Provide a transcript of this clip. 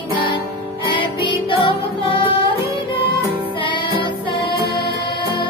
Epitope klorida sel-sel.